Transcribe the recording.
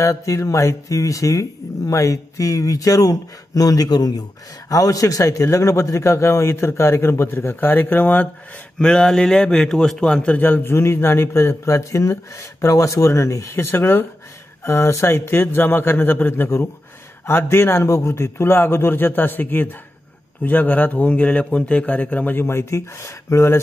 त्यातील माहितीविषयी माहिती विचारून नोंदी करून घेऊ. आवश्यक साहित्य: लग्नपत्रिका किंवा इतर कार्यक्रम पत्रिका, कार्यक्रमात मिळालेल्या भेटवस्तू, आंतरजाल, जुनी नाणी, प्राचीन प्रवास वर्णने हे सगळं साहित्य जमा करण्याचा प्रयत्न करू. अध्ययन अनुभवकृती: तुला अगोदरच्या तासिकेत तुझ्या घरात होऊन गेलेल्या कोणत्याही कार्यक्रमाची माहिती मिळवायला.